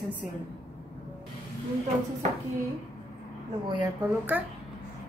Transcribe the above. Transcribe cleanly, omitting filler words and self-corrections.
Enseño. Entonces aquí lo voy a colocar.